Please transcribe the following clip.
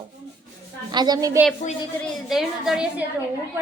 આજ અમે બે ફૂઈ દીકરી દહીણું દળીએ છીએ, તો હું પણ.